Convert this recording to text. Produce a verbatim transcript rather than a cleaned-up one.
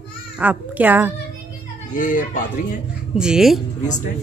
आप क्या? ये पादरी हैं। जी। प्रीस्ट हैं।